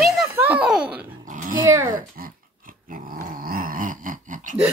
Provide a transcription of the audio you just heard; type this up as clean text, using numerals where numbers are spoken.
Me the phone. Here.